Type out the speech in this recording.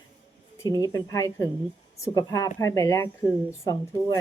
ทีนี้เป็นไพ่ถึงสุขภาพไพ่ใบแรกคือสองถ้วย